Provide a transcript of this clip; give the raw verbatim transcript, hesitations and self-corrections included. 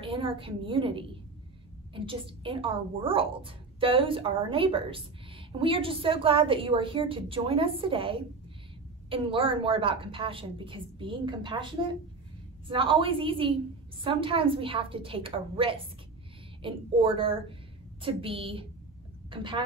In our community and just in our world. Those are our neighbors. And we are just so glad that you are here to join us today and learn more about compassion, because being compassionate is not always easy. Sometimes we have to take a risk in order to be compassionate.